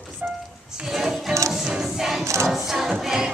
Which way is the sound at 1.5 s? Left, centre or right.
Centre.